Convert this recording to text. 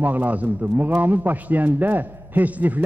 Lazımdır. Muğamı başlayanda təsniflər.